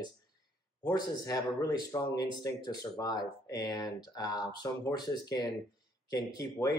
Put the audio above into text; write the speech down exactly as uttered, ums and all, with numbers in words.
Horses have a really strong instinct to survive, and uh, some horses can, can keep weight.